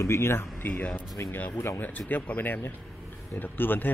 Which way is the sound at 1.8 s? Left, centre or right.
Left.